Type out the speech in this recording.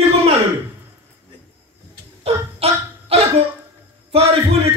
Ko malo ala ko farifuni.